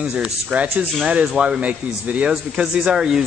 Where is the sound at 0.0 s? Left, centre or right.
Right.